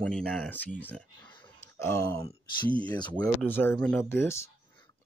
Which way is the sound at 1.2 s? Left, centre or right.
Centre.